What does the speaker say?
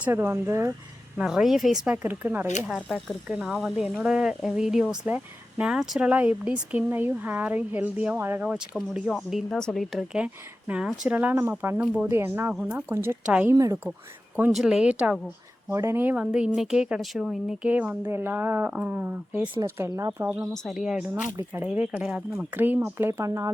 அது வந்து நிறைய ஃபேஸ் பேக் இருக்குது, நிறைய ஹேர் பேக் இருக்குது. நான் வந்து என்னோடய வீடியோஸில் நேச்சுரலாக எப்படி ஸ்கின்னையும் ஹேரையும் ஹெல்த்தியாகவும் அழகாக வச்சுக்க முடியும் அப்படின்னு தான் சொல்லிகிட்டு இருக்கேன். நேச்சுரலாக நம்ம பண்ணும்போது என்ன ஆகும்னா கொஞ்சம் டைம் எடுக்கும், கொஞ்சம் லேட் ஆகும். உடனே வந்து இன்றைக்கே கிடச்சிரும், இன்றைக்கே வந்து எல்லா ஃபேஸில் இருக்க எல்லா ப்ராப்ளமும் சரியாயிடும்னா அப்படி கிடையவே கிடையாது. நம்ம க்ரீம் அப்ளை பண்ணாலும்.